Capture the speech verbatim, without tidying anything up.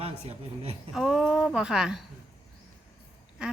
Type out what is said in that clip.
างเสียบไปพุ่นเลย โอ้บ่ค่ะ